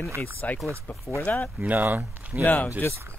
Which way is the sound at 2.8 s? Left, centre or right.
Left.